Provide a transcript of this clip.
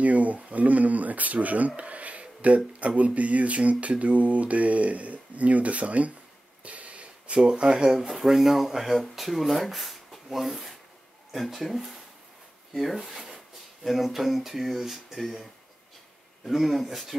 New aluminum extrusion that I will be using to do the new design. So I have, right now I have two legs, one and two here, and I'm planning to use a aluminum